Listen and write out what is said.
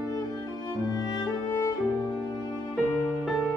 (no speech)